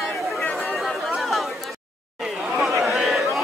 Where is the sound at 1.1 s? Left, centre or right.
Centre.